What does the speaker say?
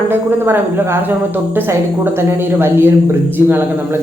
മണ്ടേ കൂടെ എന്ന് പറയാൻ പറ്റില്ല, കാർ ഷോറൂം തൊട്ട് സൈഡിൽ കൂടെ തന്നെയാണ് ഈ ഒരു വലിയൊരു ബ്രിഡ്ജുകളൊക്കെ നമ്മൾ.